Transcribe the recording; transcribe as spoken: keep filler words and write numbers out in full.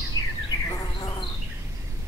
(no speech)